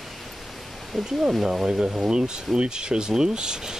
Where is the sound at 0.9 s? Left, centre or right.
Centre.